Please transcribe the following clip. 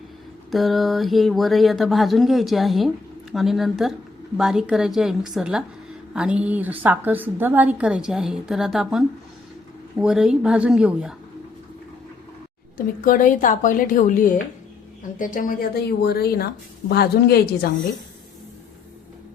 तर हे वरई आता भाजून घ्यायची आहे आणि नंतर बारीक करायची आहे मिक्सरला आणि ही साखरसुद्धा बारीक करायची आहे. तर आता आपण वरई भाजून घेऊया. तर मी कढई तापायला ठेवली आहे आणि त्याच्यामध्ये आता ही वरई ना भाजून घ्यायची चांगली.